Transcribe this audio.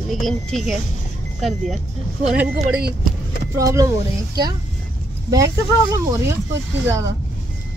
लेकिन ठीक है कर दिया। फौरन को बड़ी प्रॉब्लम हो रही है, क्या बैग से प्रॉब्लम हो रही है उसको इतनी ज़्यादा।